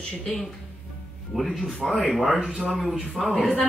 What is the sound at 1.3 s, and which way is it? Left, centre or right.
Speech, centre.